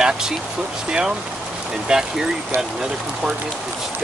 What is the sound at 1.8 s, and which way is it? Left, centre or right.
Speech, centre.